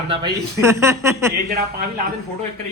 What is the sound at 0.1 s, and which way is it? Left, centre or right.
Speech, centre.